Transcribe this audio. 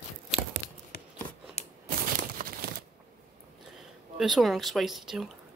This one looks spicy too.